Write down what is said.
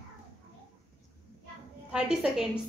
30 seconds.